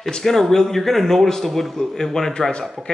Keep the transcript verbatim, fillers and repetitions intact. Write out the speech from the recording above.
It's gonna really, you're gonna notice the wood glue when it dries up, okay?